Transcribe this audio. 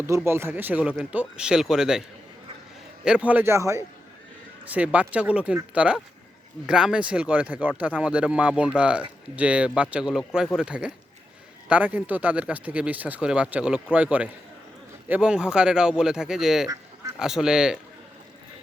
দুর্বল থাকে সেগুলো কিন্তু সেল করে দেয়। এর ফলে যা হয়, সেই বাচ্চাগুলো কিন্তু তারা গ্রামে সেল করে থাকে। অর্থাৎ আমাদের মা বোনরা যে বাচ্চাগুলো ক্রয় করে থাকে তারা কিন্তু তাদের কাছ থেকে বিশ্বাস করে বাচ্চাগুলো ক্রয় করে এবং হকারেরাও বলে থাকে যে আসলে।